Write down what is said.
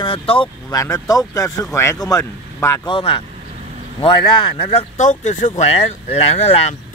Nó tốt và nó tốt cho sức khỏe của mình bà con à. Ngoài ra nó rất tốt cho sức khỏe là nó làm.